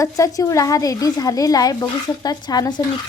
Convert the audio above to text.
कच्चा चिवडा हा रेडी झालेला आहे. बघू शकता, छान असं.